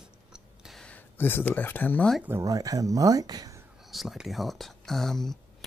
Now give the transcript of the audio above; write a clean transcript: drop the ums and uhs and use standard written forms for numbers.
This is the left-hand mic, the right-hand mic, slightly hot.